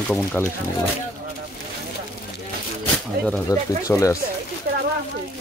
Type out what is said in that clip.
Common collection এগুলো হাজার হাজার পিস চলে আসছে।